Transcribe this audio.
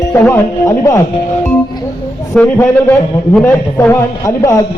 Chavan, Alibag. Semifinal गट, विनायक चव्हाण, अलिबाग.